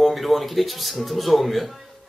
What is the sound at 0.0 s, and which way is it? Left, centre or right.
Speech, centre.